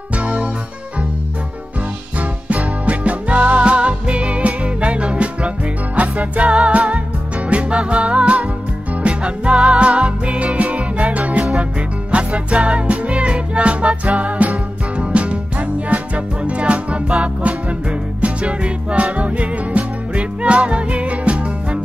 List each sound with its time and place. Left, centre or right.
0.1 s music: right
2.8 s music: right